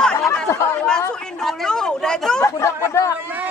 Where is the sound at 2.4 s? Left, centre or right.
Left.